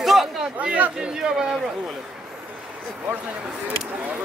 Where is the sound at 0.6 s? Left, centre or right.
Right.